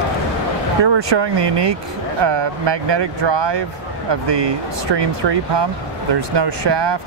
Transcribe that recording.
Here we're showing the unique magnetic drive of the Stream 3 pump. There's no shaft.